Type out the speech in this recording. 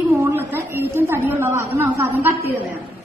മുകളിലത്തെ ഏറ്റവും തടിയുള്ള ഭാഗം നമുക്ക് ആദ്യം കട്ട് ചെയ്ത് കളയാം.